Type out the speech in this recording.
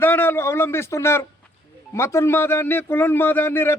విధానాలు అవలంబిస్తున్నారు. మతోన్మాదాన్ని, కులోన్మాదాన్ని.